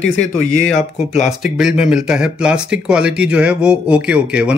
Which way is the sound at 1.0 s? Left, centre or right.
Left.